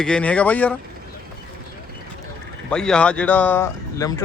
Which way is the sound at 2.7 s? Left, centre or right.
Centre.